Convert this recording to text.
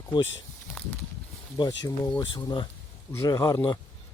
Ось бачимо, ось вона вже гарно.